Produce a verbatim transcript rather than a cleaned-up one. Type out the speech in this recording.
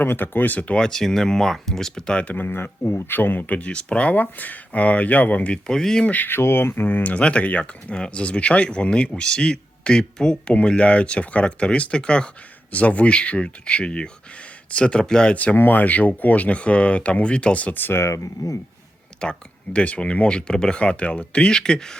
Такої ситуації нема. Ви спитаєте мене, у чому тоді справа. Я вам відповім, що, знаєте як, зазвичай вони усі типу помиляються в характеристиках, завищуючи їх. Це трапляється майже у кожних, там у Віталса це, ну, так, десь вони можуть прибрехати, але трішки.